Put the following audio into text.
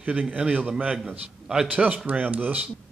hitting any of the magnets. I test ran this.